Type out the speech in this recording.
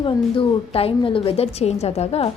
ಒಂದು ಟೈಮ್ನಲ್ಲೂ weather change ಆದಾಗ.